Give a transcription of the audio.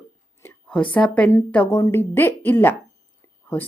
ಹೊಸ ಪೆನ್ ತಗೊಂಡಿದ್ದೇ ಇಲ್ಲ. ಹೊಸ.